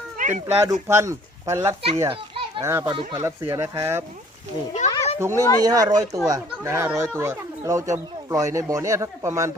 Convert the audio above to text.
เป็นปลาดุกพันธุ์รัสเซียปลาดุกพันธุ์รัสเซียนะครับนี่ถุงนี้มี 500 ตัวนะ500 ตัว เราจะปล่อยในบ่อเนี้ยทักประมาณ